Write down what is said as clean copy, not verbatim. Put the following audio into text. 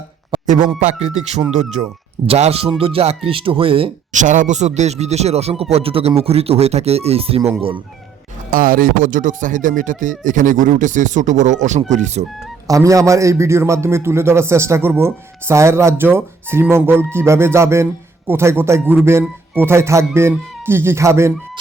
এবং প্রাকৃতিক সৌন্দর্য, যার সৌন্দর্যে আকৃষ্ট হয়ে সারা বছর দেশ বিদেশের অসংখ্য পর্যটকে মুখরিত হয়ে থাকে এই শ্রীমঙ্গল। আর এই পর্যটক চাহিদা মেটাতে এখানে গড়ে উঠেছে ছোট বড় অসংখ্য রিসোর্ট। আমি আমার এই ভিডিওর মাধ্যমে তুলে ধরার চেষ্টা করব চায়ের রাজ্য শ্রীমঙ্গল কিভাবে যাবেন, কোথায় কোথায় ঘুরবেন, কোথায় থাকবেন, কি কি খাবেন।